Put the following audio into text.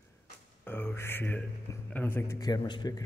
Oh shit. I don't think the camera's picking.